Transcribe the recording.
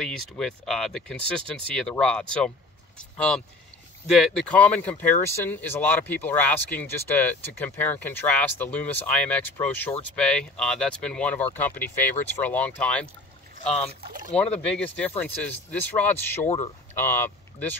Pleased with the consistency of the rod. So the common comparison is a lot of people are asking just to compare and contrast the Loomis IMX Pro Short Spey. That's been one of our company favorites for a long time. One of the biggest differences, this rod's shorter. This